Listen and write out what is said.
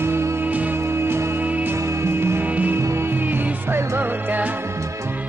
Soy loca.